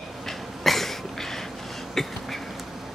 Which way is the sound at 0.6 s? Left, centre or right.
Centre.